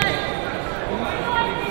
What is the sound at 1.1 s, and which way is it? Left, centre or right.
Chatter, centre.